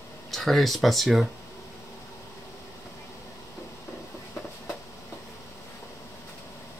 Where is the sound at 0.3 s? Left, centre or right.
Centre.